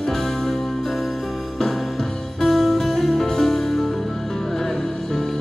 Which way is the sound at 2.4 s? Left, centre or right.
Centre.